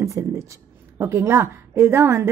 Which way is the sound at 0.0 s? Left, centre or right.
Right.